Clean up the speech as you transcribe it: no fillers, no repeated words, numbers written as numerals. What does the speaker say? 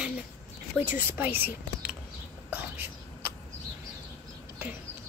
Way too spicy. Gosh. Okay.